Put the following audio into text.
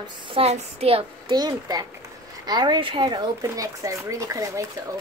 Sunsteel Theme Deck. I already tried to open it because I really couldn't wait to open.